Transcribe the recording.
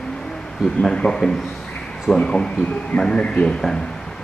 จิตมันก็เป็น ส่วนของจิตมันไม่เกี่ยวกัน